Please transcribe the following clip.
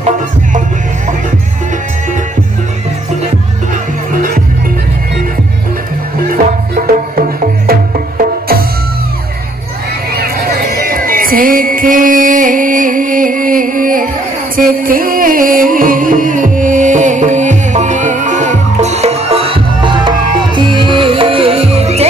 Cekir, cekir.